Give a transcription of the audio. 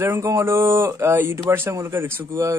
Bojérungko ngolu YouTuber sém ngolukké ríksukuka.